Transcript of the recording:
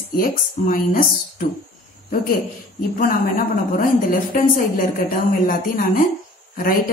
X minus 2. Okay, இப்போ நம்ம என்ன பண்ண போறோம், இந்த லெஃப்ட் ஹேண்ட் சைட்ல இருக்க டேர்ம் எல்லாத்தையும் நான் ரைட்